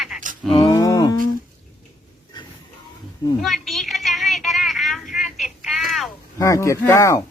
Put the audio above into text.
น่ะ อ๋อ งวดนี้ก็จะให้ก็ได้เอา579 579